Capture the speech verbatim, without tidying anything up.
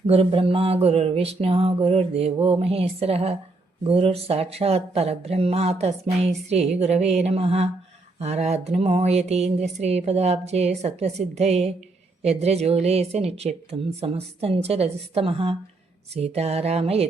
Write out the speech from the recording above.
గురుబ్రహ్మ గురుర్విష్ణు గురుర్దేవో మహేశ్వరః గురుర్సాక్షాత్ పరబ్రహ్మ తస్మై శ్రీ గురవే నమః. ఆరాధ్నమో యతీంద్ర శ్రీపదాబ్జే సత్వసిద్ధయే యద్రజోలేశ నిక్షిప్తం సమస్తం చ రజస్తమః. సీతారామయ.